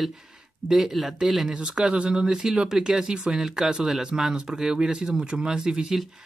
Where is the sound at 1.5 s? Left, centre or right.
Right.